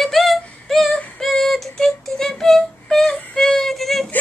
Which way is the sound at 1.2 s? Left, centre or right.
Centre.